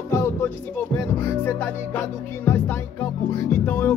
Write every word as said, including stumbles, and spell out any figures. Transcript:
Eu tô desenvolvendo, cê tá ligado que nós tá em campo. Então eu